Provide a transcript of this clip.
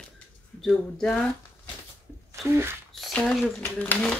de Huda. Tout ça, je vous le mets.